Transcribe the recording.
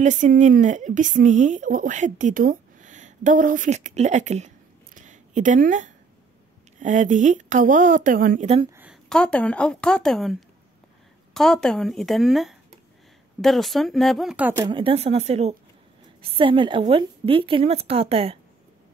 سن باسمه وأحدد دوره في الأكل. إذن هذه قواطع، إذن قاطع أو قاطع، قاطع. إذن ضرس ناب قاطع. إذن سنصل السهم الأول بكلمة قاطع.